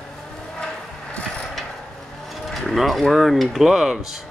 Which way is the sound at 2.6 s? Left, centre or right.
Centre.